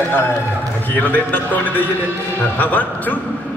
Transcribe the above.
කියලා දෙන්නත් ඕනේ දෙයියනේ. 1 2.